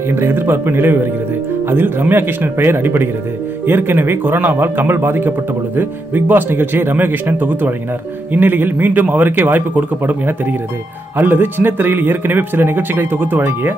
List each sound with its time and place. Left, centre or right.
0.1 s speech: right